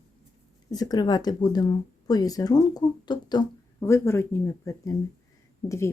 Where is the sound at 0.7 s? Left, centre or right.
Centre.